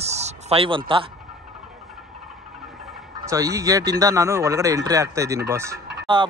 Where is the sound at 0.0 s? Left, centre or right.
Right.